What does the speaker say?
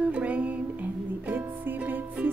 Rain and the itsy bitsy.